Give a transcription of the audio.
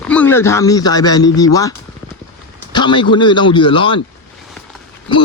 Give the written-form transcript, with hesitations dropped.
มึงเลิกทำนิสัยแบบนี้ดีวะ ทำให้คนอื่นต้องเดือดร้อน